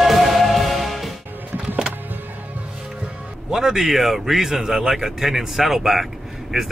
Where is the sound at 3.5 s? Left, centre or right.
Centre.